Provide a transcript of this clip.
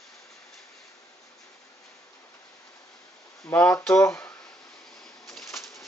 Mato.